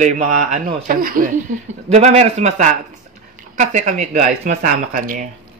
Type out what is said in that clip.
Yung mga ano, syempre. Di ba meron kasi kami guys, sumasama kami.